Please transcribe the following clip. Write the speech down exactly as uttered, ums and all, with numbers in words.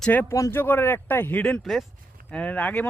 হচ্ছে পঞ্চগড়ের একটা হিডেন প্লেস। আগে।